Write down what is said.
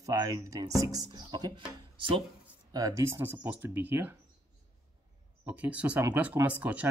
5, then 6. Okay, so this is not supposed to be here. Okay, so some Glasgow Coma Scale.